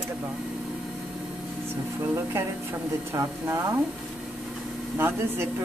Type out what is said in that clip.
So if we look at it from the top now, the zipper.